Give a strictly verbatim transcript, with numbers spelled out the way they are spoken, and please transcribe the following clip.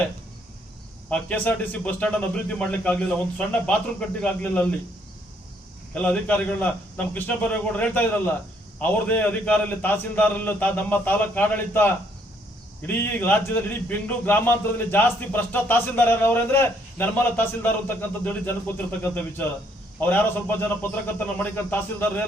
ಆ K S R T C bus stand ಅನ್ನು ಅಭಿವೃದ್ಧಿ ಮಾಡ್ಲಿಕ್ಕೆ ಆಗ್ಲಿಲ್ಲ, ಒಂದು ಸಣ್ಣ ಬಾತ್ರೂಮ್ ಕಟ್ಟಲಿಕ್ಕೆ ಆಗ್ಲಿಲ್ಲ ಅಲ್ಲಿ. ಎಲ್ಲ ಅಧಿಕಾರಿಗಳನ್ನ ನಮ್ಮ ಕೃಷ್ಣ ಬೈರೇಗೌಡರು ಹೇಳ್ತಾ ಇದ್ರಲ್ಲ, ಅವ್ರದೇ ಅಧಿಕಾರದಲ್ಲಿ ತಹಸೀಲ್ದಾರ್, ನಮ್ಮ ತಾಲೂಕು ಆಡಳಿತ ಇಡೀ ರಾಜ್ಯದಲ್ಲಿ, ಇಡೀ ಬೆಂಗಳೂರು ಗ್ರಾಮಾಂತರದಲ್ಲಿ ಜಾಸ್ತಿ ಭ್ರಷ್ಟ ತಹಸೀಲ್ದಾರ್ ಯಾರು ಅಂದ್ರೆ ನೆಲಮಂಗಲ ತಹಸೀಲ್ದಾರ್ ಅಂತಕ್ಕಂಥದ್ದು ಇಡೀ ಜನಕ್ಕೆ ಗೊತ್ತಿರ್ತಕ್ಕಂಥ ವಿಚಾರ. ಅವ್ರು ಯಾರೋ ಸ್ವಲ್ಪ ಜನ ಪತ್ರಕರ್ತರನ್ನ ಮಾಡಿಕೊಂಡು ತಹಸೀಲ್ದಾರ್.